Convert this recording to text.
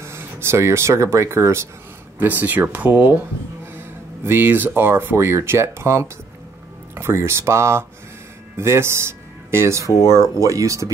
So your circuit breakers, this is your pool. These are for your jet pump, for your spa. This is for what used to be